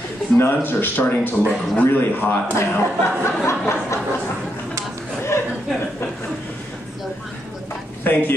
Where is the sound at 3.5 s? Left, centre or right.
Left.